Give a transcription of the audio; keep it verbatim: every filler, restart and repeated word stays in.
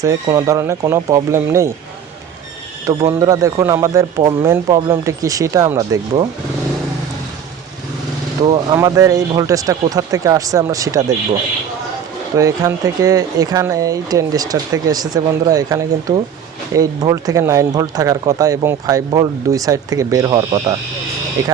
কোনো ধরনের কোনো প্রবলেম নেই। তো বন্ধুরা দেখুন, আমাদের মেন প্রবলেমটি কী সেটা আমরা দেখব। তো আমাদের এই ভোল্টেজটা কোথার থেকে আসছে আমরা সেটা দেখব। তো এখান থেকে, এখানে এই ট্রানজিস্টার থেকে এসেছে বন্ধুরা। এখানে কিন্তু এইট ভোল্ট থেকে নাইন ভোল্ট থাকার কথা এবং ফাইভ ভোল্ট দুই সাইড থেকে বের হওয়ার কথা। এখানে।